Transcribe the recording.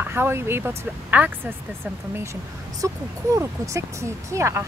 How are you able to access this information?